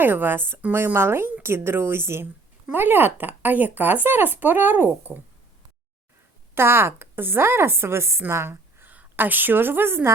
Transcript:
Вас, мої маленькі друзі. Малята, а яка зараз пора року? Так, зараз весна. А що ж ви знаєте?